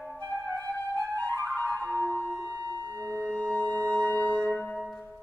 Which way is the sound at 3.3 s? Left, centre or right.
Centre.